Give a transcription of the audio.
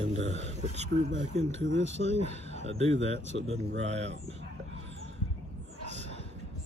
And put the screw back into this thing. I do that so it doesn't dry out.